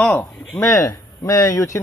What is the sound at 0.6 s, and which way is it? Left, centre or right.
Speech, left.